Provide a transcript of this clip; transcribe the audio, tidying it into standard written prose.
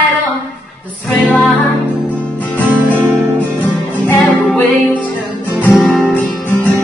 On the straight line, everywhere you turn.